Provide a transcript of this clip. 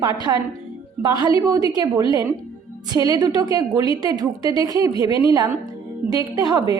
পাঠান বাহালি বৌদিকে বললেন, ছেলে দুটোকে গলিতে ঢুকতে দেখেই ভেবে নিলাম দেখতে হবে।